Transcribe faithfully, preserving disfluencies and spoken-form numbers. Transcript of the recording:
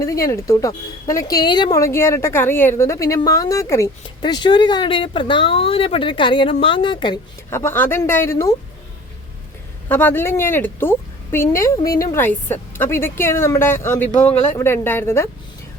ഇത് ഞാൻ എടുത്തു കേട്ടോ. നല്ല കേര മുളകിയാറിട്ട കറിയായിരുന്നു ഇത്. പിന്നെ മാങ്ങാക്കറി, തൃശ്ശൂരുകാരുടെ ഒരു പ്രധാനപ്പെട്ട ഒരു കറിയാണ് മാങ്ങാക്കറി. അപ്പോൾ അതുണ്ടായിരുന്നു. അപ്പോൾ അതെല്ലാം ഞാൻ എടുത്തു. പിന്നെ വീണ്ടും റൈസ്. അപ്പോൾ ഇതൊക്കെയാണ് നമ്മുടെ വിഭവങ്ങൾ ഇവിടെ ഉണ്ടായിരുന്നത്.